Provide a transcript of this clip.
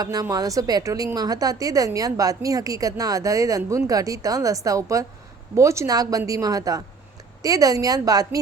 સ્ટાફના માણસો પેટ્રોલિંગમાં હતા. તે દરમિયાન બાતમી હકીકતના આધારે રણભૂન ઘાટી ત્રણ રસ્તા ઉપર બોચ નાકબંધીમાં હતા. તે દરમિયાન બાતમી.